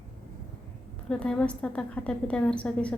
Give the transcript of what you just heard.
फुलत आहे मस्त आता खात्या पित्या घरचा दिसत.